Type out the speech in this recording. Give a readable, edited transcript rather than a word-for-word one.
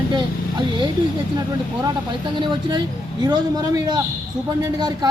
అంటే అవి ఏఐటీయూసీ తెచ్చినటువంటి పోరాట ఫలితంగానే వచ్చినాయి. ఈరోజు మనం ఇక్కడ సూపరింటెండెంట్ గారి.